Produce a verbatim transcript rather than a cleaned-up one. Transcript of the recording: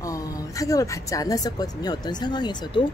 어, 타격을 받지 않았었거든요. 어떤 상황에서도.